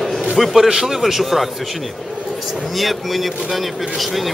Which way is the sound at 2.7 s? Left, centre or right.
Centre.